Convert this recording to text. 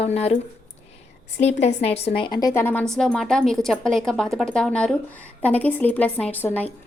ఉన్నారు. Sleepless nights ఉన్నాయి. అంటే తన మనసులో మాట మీకు చెప్పలేక బాధపడుతూ ఉన్నారు. తనకి స్లీప్లెస్ నైట్స్ ఉన్నాయి.